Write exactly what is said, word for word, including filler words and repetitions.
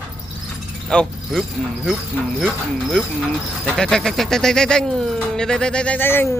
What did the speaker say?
เอาฮึบฮึบฮึบฮึบแตงแตงแตงแตงแตงแตงแตงแตงแตงแตงแตงแตง